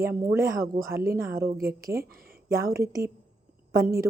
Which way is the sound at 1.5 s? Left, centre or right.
Right.